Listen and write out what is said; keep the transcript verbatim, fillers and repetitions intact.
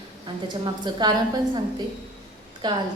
आणि त्याच्या मागचं कारण पण सांगते. काल.